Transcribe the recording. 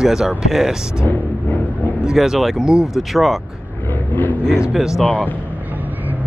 These guys are pissed. These guys are like, move the truck. He's pissed off.